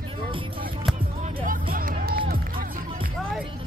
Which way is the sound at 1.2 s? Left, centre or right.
Right.